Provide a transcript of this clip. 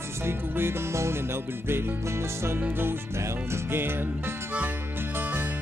To sleep away the morning, I'll be ready when the sun goes down again.